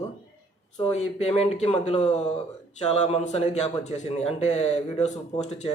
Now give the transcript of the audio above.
So ఈ పేమెంట్కి మధ్యలో చాలా మంత్స్ అనేది గ్యాప్ వచ్చేసింది. అంటే వీడియోస్ పోస్ట్.